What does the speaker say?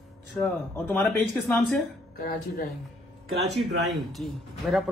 अच्छा, और तुम्हारा पेज किस नाम से है? कराची ड्राइंग। कराची ड्राइंग। जी, मेरा।